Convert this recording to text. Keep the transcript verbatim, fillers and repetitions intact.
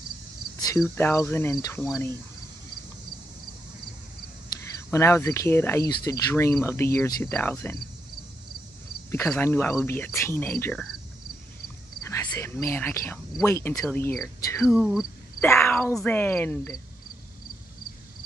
two thousand twenty. When I was a kid, I used to dream of the year two thousand because I knew I would be a teenager. And I said, man, I can't wait until the year two thousand.